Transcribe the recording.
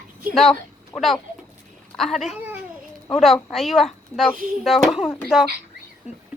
দাও, উড়াও, আহারে উড়াও, আইয়ুয়া, দাও দাও দাও।